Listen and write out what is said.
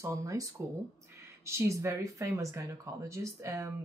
Online school. She's very famous gynecologist.